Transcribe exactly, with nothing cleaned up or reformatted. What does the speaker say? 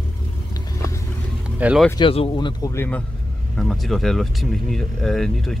Er läuft ja so ohne Probleme. Man sieht doch, der läuft ziemlich niedrig.